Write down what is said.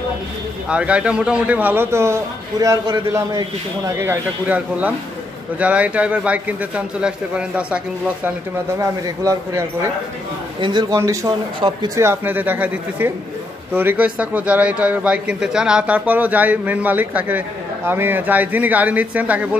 আর গাড়িটা মোটামুটি ভালো, তো কুরিয়ার করে দিলাম এই কিছুক্ষণ আগে গাড়িটা কুরিয়ার করলাম। তো যারা এই টাইপের বাইক কিনতে চান চলে আসতে পারেন দা সাকিব ব্লগ চ্যানেলটির মাধ্যমে। আমি রেগুলার কুরিয়ার করি। ইঞ্জিন কন্ডিশন সব কিছুই আপনাদের দেখাই দিতেছি। তো রিকোয়েস্ট থাকলো যারা এই টাইপের বাইক কিনতে চান, আর তারপরেও যাই মেন মালিক তাকে আমি যাই যিনি গাড়ি নিচ্ছেন তাকে বলে।